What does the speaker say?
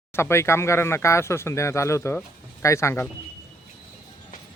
सफाई कामगारांना काय आश्वासन देण्यात आलं होतं, काय सांगाल?